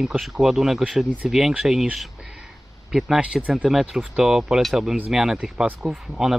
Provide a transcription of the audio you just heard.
Koszyku ładunek o średnicy większej niż 15 cm, to polecałbym zmianę tych pasków. One